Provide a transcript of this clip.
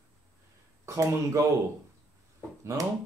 Common goal. No?